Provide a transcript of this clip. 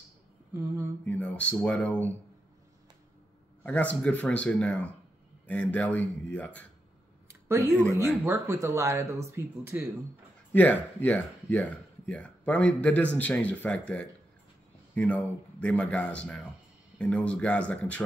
You know, Soweto. I got some good friends here now. And Delhi, yuck. But you work with a lot of those people too. Yeah. But I mean, that doesn't change the fact that, you know, they my guys now. And those are guys I can trust.